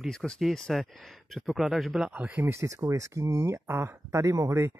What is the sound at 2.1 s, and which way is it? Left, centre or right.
Speech, right.